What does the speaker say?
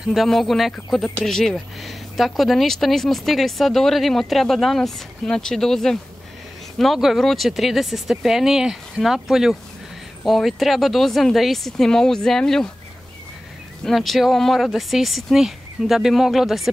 Da mogu nekako da prežive. Tako da ništa nismo stigli sad da uradimo, treba danas, znači, da uzem, mnogo je vruće, 30 stepeni je napolju, treba da uzem da isitnim ovu zemlju, znači ovo mora da se isitni da bi moglo da se